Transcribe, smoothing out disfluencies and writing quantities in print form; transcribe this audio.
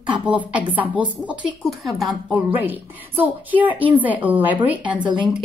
Couple of examples what we could have done already. So here in the library, and the link